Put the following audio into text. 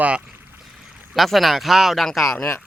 ว่า ลักษณะข้าวดังกล่าวเนี่ย